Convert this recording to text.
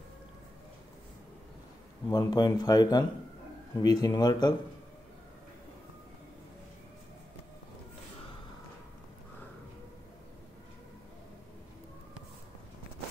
1.5 ton with inverter.